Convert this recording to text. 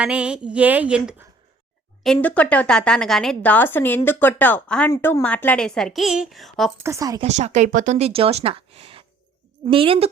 ఎందుకు కొట్టావు తాత అనగానే దాసుని ఎందుకు కొట్టావు అంటూ మాట్లాడేసరికి ఒక్కసారిగా షాక్ అయిపోతుంది జ్యోత్స్న. నేనెందుకు